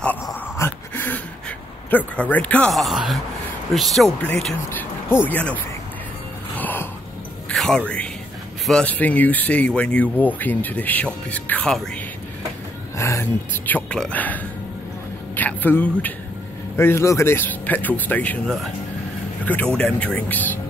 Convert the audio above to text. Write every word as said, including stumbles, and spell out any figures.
Ah, look, a red car. It's so blatant. Oh, yellow thing. Oh, curry. First thing you see when you walk into this shop is curry and chocolate. Cat food. Just look at this petrol station, look. Look at all them drinks.